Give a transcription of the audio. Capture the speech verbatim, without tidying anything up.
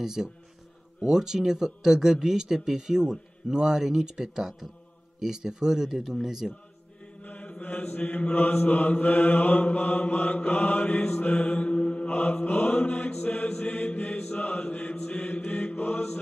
Dumnezeu. Oricine tăgăduiește pe Fiul, nu are nici pe Tatăl. Este fără de Dumnezeu. Προς τον Θεόν παμακάριστε, αυτόν εξεζήτησας διψητικός.